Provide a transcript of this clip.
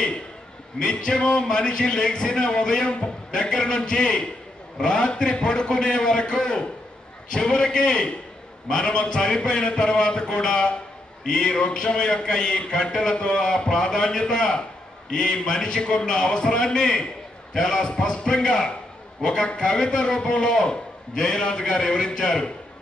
నిత్యము మనిషి లెగిసిన ఉదయం దగ్గర నుంచి రాత్రి పడుకునే వరకు, చివరికి మనము చనిపోయిన తర్వాత కూడా ఈ వృక్షం యొక్క ఈ కట్టెలతో ఆ ప్రాధాన్యత, ఈ మనిషికున్న అవసరాన్ని చాలా స్పష్టంగా ఒక కవిత రూపంలో జయరాజు గారు వివరించారు.